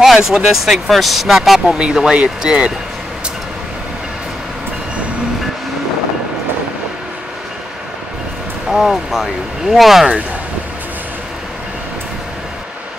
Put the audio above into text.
Surprised when this thing first snuck up on me the way it did. Oh my word.